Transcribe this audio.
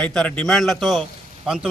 తదితర డిమాండ్లతో.